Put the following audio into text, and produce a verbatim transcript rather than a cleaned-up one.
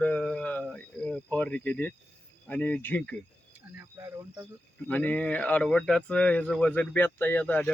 अ, फवारणी केली आणि झिंक. आणि आपल्या ॲडव्हान्टाचं. आणि आडवटाचं ह्याचं वजन बी आत्ता यात.